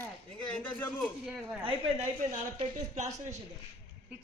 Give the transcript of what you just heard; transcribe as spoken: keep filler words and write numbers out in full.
ఇంకా ఎంతసేపు? అయిపోయింది, అయిపోయింది. అలా పెట్టేసి ప్లాస్టర్ వేసేద్దాం.